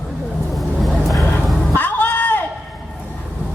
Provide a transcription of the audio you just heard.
ฟังเว้ย